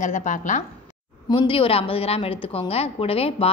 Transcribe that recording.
பார்க்கலாம். முந்திரி ஒரு 50 கிராம் எடுத்துக்கோங்க. கூடவே.